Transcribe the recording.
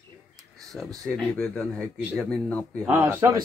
सबसे निवेदन है कि जमीन नापी। हाँ, सब।